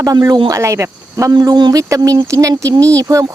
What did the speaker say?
บำรุงอะไรแบบบำรุงวิตามินกินนั่นกินนี่เพิ่ม